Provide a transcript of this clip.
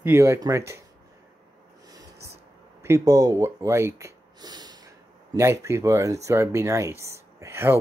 You like my people like nice people, and so be nice. Help.